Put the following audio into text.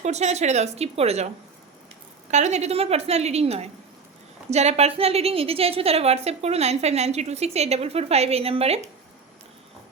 করছে না, ছেড়ে দাও, স্কিপ করে যাও, কারণ এটা তোমার পার্সোনাল রিডিং নয়। যারা পার্সোনাল রিডিং নিতে চাইছো, তারা হোয়াটসঅ্যাপ করো 9593268445 এই নাম্বারে।